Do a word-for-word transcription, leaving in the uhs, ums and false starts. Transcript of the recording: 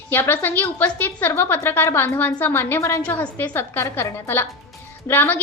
या प्रसंगी उपस्थित सर्व पत्रकार बांधवांचा मान्यवरांच्या हस्ते सत्कार करण्यात आला. ग्राम.